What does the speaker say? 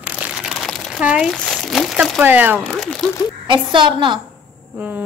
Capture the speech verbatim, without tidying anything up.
Hi, ഈത്തപ്പഴം. Yes or no?